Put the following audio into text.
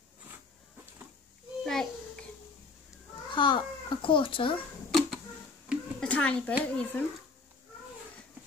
Like half, a quarter, a tiny bit even.